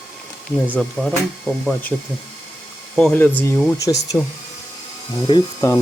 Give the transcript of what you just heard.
Незабаром побачите огляд з її участю гри в танки.